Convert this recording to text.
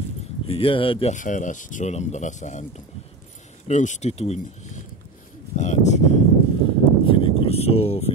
هي هادي الخيرات، شو المدرسة عندهم العوش تيتوين، هات فين يجلسوا. فين.